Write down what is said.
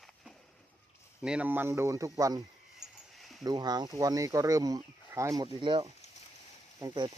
นี่น้ำมันโดนทุกวัน ดูหางทุกวันนี้ก็เริ่มหายหมดอีกแล้ว ตั้งแต่